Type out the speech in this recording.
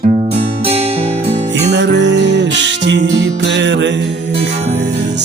І нарешті перехрест.